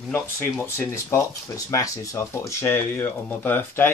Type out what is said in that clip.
I've not seen what's in this box, but it's massive, so I thought I'd share you it on my birthday.